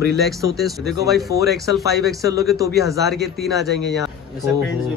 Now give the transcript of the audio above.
Relax होते हैं। देखो भाई 4XL 5XL लोगे तो भी 1000 के 3 आ जाएंगे यहाँ।